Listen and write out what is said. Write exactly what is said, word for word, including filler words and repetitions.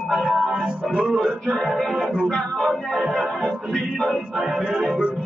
Put a chain around my neck,